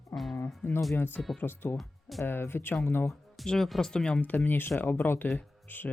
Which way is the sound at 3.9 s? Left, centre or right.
Centre.